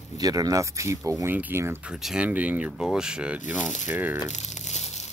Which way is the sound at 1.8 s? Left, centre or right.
Centre.